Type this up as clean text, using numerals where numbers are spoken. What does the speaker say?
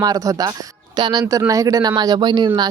मारत होता. त्यानंतर ना इकडे ना माझ्या बहिणींना.